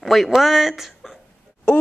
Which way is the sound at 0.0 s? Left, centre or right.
Centre.